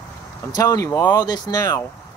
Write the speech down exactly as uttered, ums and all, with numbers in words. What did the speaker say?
I'm telling you all this now.